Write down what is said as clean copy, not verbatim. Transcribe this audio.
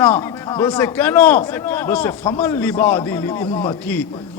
বলছে কেন? বলছে ফামান লিবাদি লি উম্মতি।